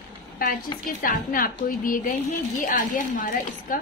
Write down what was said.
Patches के साथ में आपको ये दिए गए हैं। ये आ गया हमारा इसका।